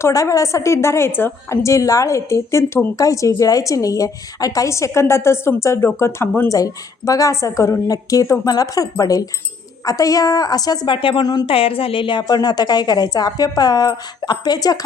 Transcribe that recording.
थोड्या वेळासाठी धरायचं आणि जे लाळ येते ते थुंकायची, गिळायची नाही आहे आणि काही सेकंदातच तुमचं डोकं थांबून जाईल. बघा, असं करून नक्की तुम्हाला फरक पडेल. आता या अशाच बाट्या बनवून तयार झालेल्या आपण आता काय करायचं, आप्याच्या.